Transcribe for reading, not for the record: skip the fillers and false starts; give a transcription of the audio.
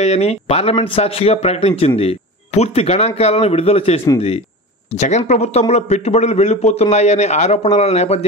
Parliament సాక్షిగా ప్రకటించింది. పూర్తి గణాంకాలను విడుదల చేసింది. జగన్ ప్రభుత్వంలో పెట్టుబడులు వెళ్లిపోతున్నాయనే ఆరోపణల నేపథ్యంలో.